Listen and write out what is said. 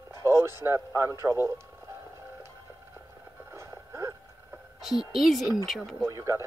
Oh snap, I'm in trouble. He is in trouble. Oh, you've got